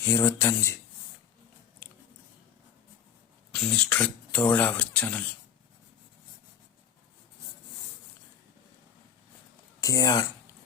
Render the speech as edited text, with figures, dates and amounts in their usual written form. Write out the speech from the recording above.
25 mister Thozha our channel. KR.